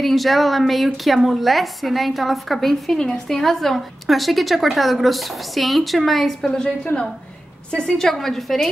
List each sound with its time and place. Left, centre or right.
0.0 s a woman's voice: centre
8.1 s a woman's voice: centre